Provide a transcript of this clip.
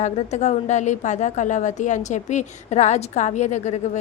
జాగ్రత్తగా ఉండాలి, పద కళావతి అని చెప్పి రాజ్ కావ్య దగ్గరకు.